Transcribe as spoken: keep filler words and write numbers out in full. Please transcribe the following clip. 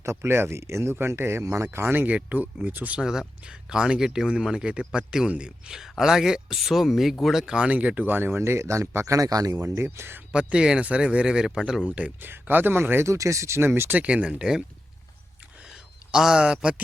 తప్పులే అవి. ఎందుకంటే మన కానిగెట్టు మీరు చూస్తున్నారు కదా, కానిగెట్టు ఏముంది మనకైతే పత్తి ఉంది. అలాగే సో మీకు కూడా కానిగెట్టు కానివ్వండి, దాని పక్కన కానివ్వండి, పత్తి అయినా సరే వేరే వేరే పంటలు ఉంటాయి. కాకపోతే మన రైతులు చేసే చిన్న మిస్టేక్ ఏంటంటే ఆ పత్తి.